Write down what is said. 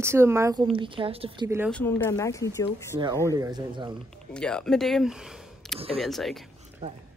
Altid mig og Ruben, vi er kærester, fordi vi laver sådan nogle der mærkelige jokes. Ja, og ligger i seng sammen. Ja, men det er vi altså ikke. Nej.